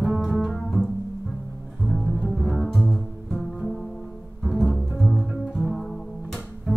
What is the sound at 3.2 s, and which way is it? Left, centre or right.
Music, centre.